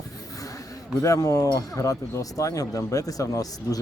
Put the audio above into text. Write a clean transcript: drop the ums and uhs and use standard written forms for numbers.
Будемо грати до останнього, будемо битися. У нас дуже